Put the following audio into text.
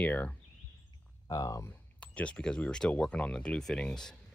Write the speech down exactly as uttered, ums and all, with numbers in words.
Here, um, just because we were still working on the glue fittings.